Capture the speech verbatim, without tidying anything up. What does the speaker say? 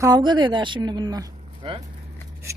Kavga da eder şimdi bunlar. He?